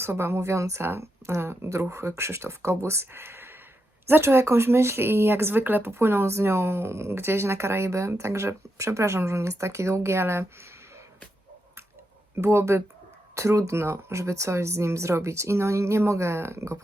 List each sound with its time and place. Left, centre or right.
0.0 s speech: right
12.4 s speech: right